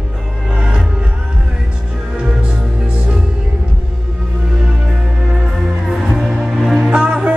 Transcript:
All my nights just missing you. I